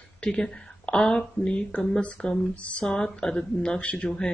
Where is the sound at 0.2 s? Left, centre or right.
Centre.